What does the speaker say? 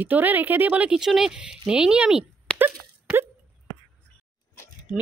ভিতরে রেখে দিয়ে বলে কিছু নেই, নেইনি আমি।